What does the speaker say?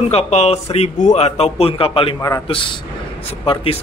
Kapal 1000 ataupun kapal 500 seperti.